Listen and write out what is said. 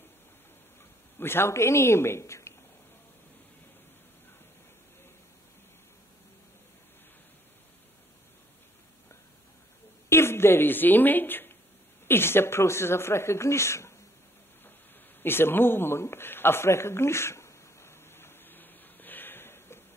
Without any image. If there is image, it's a process of recognition. It's a movement of recognition.